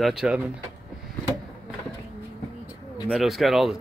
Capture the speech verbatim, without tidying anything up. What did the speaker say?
Dutch oven. Meadow's got all the